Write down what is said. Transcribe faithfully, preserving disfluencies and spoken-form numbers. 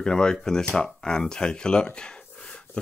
We're going to open this up and take a look. The